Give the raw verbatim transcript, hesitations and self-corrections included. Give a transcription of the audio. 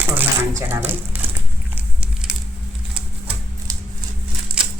തുറന്ന് കാണിച്ചു തരാവേ.